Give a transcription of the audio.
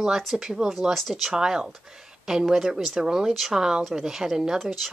Lots of people have lost a child, and whether it was their only child or they had another child.